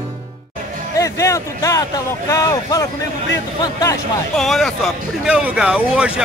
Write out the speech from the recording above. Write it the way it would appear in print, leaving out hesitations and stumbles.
Evento, data, local, fala comigo, Brito, Fantasmas. Bom, olha só, em primeiro lugar, hoje